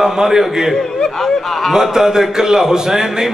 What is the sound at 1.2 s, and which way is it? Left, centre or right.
Speech, centre.